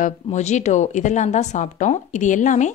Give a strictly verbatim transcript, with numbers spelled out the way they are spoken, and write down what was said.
Mojito இதெல்லாம் தான் சாப்பிட்டோம். இது எல்லாமே.